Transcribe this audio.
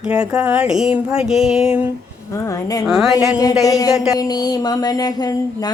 ഭദ്രകാളീം ഭജേ. ആനന്ദൈകതരിണീ മമനഃ.